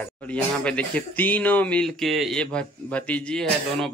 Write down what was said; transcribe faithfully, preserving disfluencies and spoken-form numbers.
और यहाँ पे देखिए तीनों मिल के, ये भतीजी है दोनों।